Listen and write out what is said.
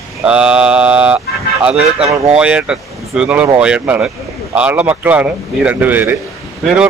അത് നമ്മൾ റോയേട്ടൻ, തൃശ്ശൂരിൽ നിന്നുള്ള റോയേട്ടനാണ്. ആളുടെ മക്കളാണ് ഈ രണ്ടുപേര്. പേര്.